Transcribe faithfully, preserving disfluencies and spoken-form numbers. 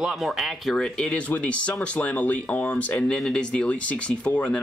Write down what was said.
Lot more accurate. It is with the SummerSlam Elite arms, and then it is the Elite sixty-four, and then